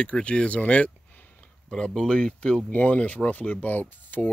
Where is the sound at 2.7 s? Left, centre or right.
Left.